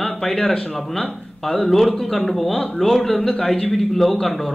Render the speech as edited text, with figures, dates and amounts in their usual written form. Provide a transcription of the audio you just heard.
By direction அப்படின்னா அதாவது லோடுக்கும் current போகும், லோடுல இருந்து ஐஜிபிடிக்குள்ளவும் கரண்ட் வரும்.